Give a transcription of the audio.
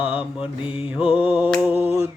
નામની હો.